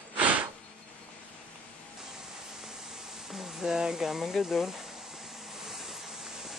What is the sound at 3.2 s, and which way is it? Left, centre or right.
Speech, centre.